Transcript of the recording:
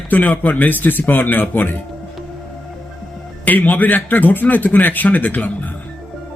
নেওয়ার পর, ম্যাজিস্ট্রেসি পাওয়ার নেওয়ার পরে এই মবের একটা ঘটনায় তো কোনো অ্যাকশনে দেখলাম না।